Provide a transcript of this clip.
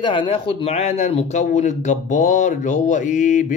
هناخد معانا المكون الجبار اللي هو إيه؟